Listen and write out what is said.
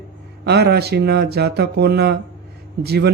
આ રાશિના જાતકોના જીવન.